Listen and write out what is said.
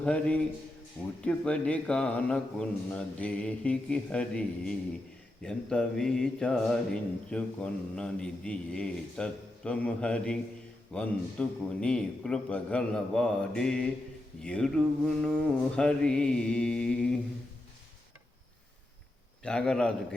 హరి ఉట్టిపడి కానకున్న దేహికి హరి ఎంత విచారించుకొన్ననిది ఏ తత్వము హరి వంతుకు నీ కృపగలవాడే ఎరుగును హరి. త్యాగరాజు.